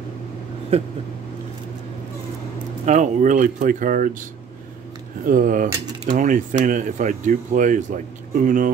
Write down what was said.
I don't really play cards. The only thing that if I do play is like Uno.